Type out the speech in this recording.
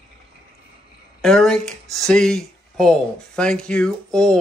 Eric C. Paul. Thank you all.